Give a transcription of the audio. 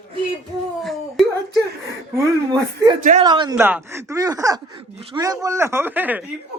আচ্ছা, ফুল মস্তি হচ্ছে। রামেন্দা, তুমি শুয়ে পড়লে হবে।